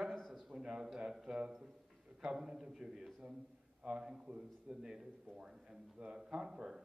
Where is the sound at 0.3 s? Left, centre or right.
Centre.